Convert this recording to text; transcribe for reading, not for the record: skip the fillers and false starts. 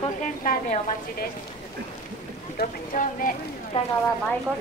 子センターでお待ちです。6丁目北川迷子。